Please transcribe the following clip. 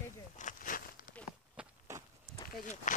KJ. KJ.